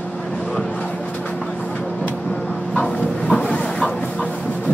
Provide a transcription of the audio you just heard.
(no speech)